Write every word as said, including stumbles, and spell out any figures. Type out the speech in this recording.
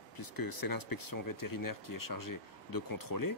Puisque c'est l'inspection vétérinaire qui est chargée de contrôler.